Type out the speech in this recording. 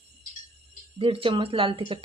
1.5 चम्मच लाल तिखट.